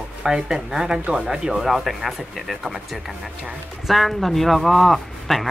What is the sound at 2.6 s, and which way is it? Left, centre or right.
Speech, centre.